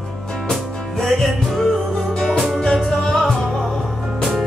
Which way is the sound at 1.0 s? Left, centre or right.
Centre.